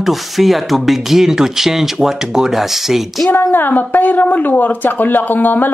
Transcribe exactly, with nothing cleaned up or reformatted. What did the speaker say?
To fear to begin to change what God has said? In anga ma pe iromo lworo cako loko ngo ma.